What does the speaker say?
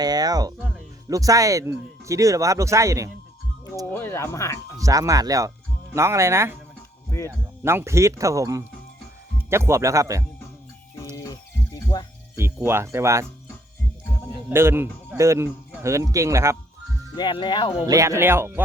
แล้ว ลูกไส้ขี้ดื้อหรือเปล่าครับ ลูกไส้อยู่นี่ โอ้ยสามารถ สามารถแล้ว น้องอะไรนะ น้องพีทครับผมจะขวบแล้วครับเนี่ย ปีกว่า ปีกลัวแต่ว่า เดินเดินเหินเก่งแหละครับ แล่นแล้ว เลียนแล้ว